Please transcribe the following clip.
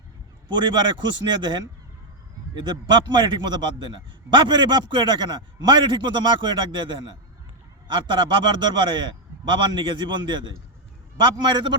পরিবারে খোঁজ নিয়ে দেখেন, এদের বাপ মায়ের ঠিক মতো বাদ দেয় না, বাপেরে বাপ করে ডাকে না, মায়ের ঠিক মতো মা করে ডাক দিয়ে দেয় না। আর তারা বাবার দরবারে বাবার নিকে জীবন দিয়ে দেয়। বাপ মায়ের তো।